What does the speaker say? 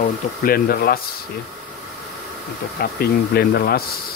Untuk blender las ya, untuk cutting blender las.